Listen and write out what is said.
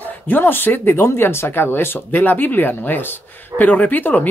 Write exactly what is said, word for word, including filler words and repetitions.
Yo no sé de dónde han sacado eso, de la Biblia no es. Pero repito lo mismo.